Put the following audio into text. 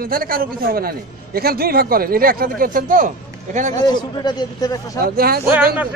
তাহলে কারো কিছু হবে না। এখানে দুই ভাগ করেন, এটা একটা দিকে করছেন তো, এখানে একটা ছুটিটা দিয়ে দিতে হবে একটা। হ্যাঁ।